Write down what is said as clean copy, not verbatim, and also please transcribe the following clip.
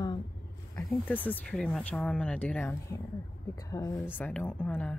I think this is pretty much all I'm going to do down here because I don't want to.